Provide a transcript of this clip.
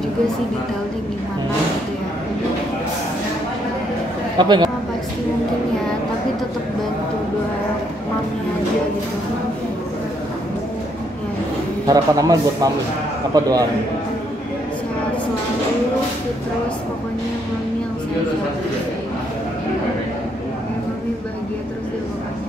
Juga sih detailnya gimana gitu ya. Apa yang pasti mungkin ya, tapi tetap bantu doa mami aja gitu. Ya. Harapan Ama buat mami, apa doa? Sehat selalu, fit terus, pokoknya mami yang sehat-sehat terus. Ya, mami bahagia terus ya pokoknya.